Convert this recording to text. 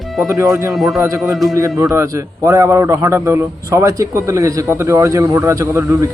কতটি original voter আছে, কত ডুপ্লিকেট ভোটার আছে। পরে আবার ওটা হটাতে হলো, সবাই চেক করতে লেগেছে কতটি অরিজিনাল ভোটার আছে, কত ডুপ্লিকেট।